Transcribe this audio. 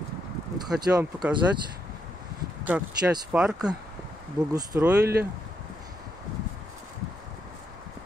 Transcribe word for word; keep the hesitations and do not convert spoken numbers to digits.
Вот хотел вам показать, как часть парка благоустроили.